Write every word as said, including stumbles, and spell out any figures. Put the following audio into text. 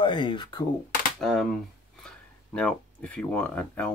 Cool. Um, now, if you want an